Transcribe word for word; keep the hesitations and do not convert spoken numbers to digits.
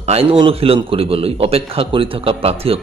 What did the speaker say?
আইন অনুশীলন কৰিবলৈ অপেক্ষা কৰি থকা প্ৰাৰ্থীসকল।